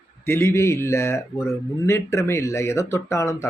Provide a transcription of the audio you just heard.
தெளிவே இல்லை, ஒரு முன்னேற்றமே இல்லை, எதை தொட்டாலும்.